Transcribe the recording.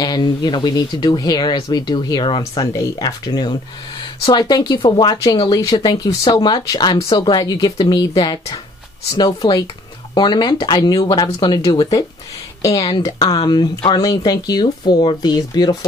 And, you know, we need to do hair as we do here on Sunday afternoon. So I thank you for watching, Alicia. Thank you so much. I'm so glad you gifted me that snowflake ornament. I knew what I was going to do with it. And Arlene, thank you for these beautiful